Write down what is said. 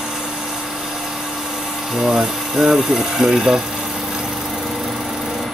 Right, now we're getting smoother.